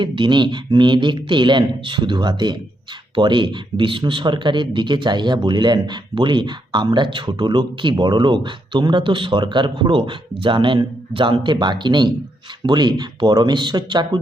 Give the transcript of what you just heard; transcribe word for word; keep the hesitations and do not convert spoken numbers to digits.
দিনে মেয়ে দেখতে এলেন শুধু হাতে। পরে বিষ্ণু সরকারের দিকে চাহিয়া বলিলেন, বলি, আমরা ছোট লোক কি বড় লোক, তোমরা তো সরকার খুড়ো জানেন, জানতে বাকি নেই। বলি, পরমেশ্বর চাটুজ্যে।